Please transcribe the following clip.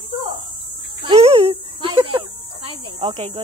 Five eggs. Five eggs. Okay, go.